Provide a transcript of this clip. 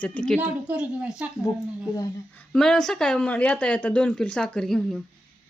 Ticket लाडू करू की बाई साखर बुक आणायला. झालं. मग सकाळी मग येता येता 2 किलो साखर घेऊन येऊ.